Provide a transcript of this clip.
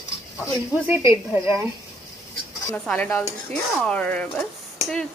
खुशबू से पेट भर जाए। मसाले डाल देती हूँ और बस फिर।